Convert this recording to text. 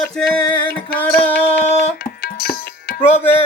আছেন খাড়া। প্রবেশ।